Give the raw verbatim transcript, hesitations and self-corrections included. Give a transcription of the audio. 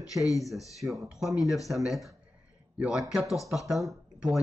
Chase sur trois mille neuf cents mètres. Il y aura quatorze partants pour un